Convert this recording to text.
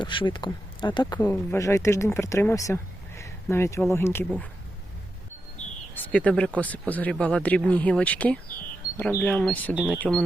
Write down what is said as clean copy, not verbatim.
Швидко. А так, вважай, тиждень протримався, навіть вологенький був. З-під абрикоси позгрібала дрібні гілочки граблями сюди на Тьомину.